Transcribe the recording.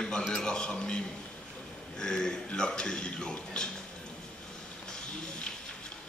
מלא רחמים לקהילות.